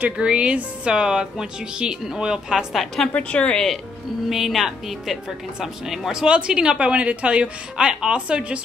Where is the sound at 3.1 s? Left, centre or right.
Left.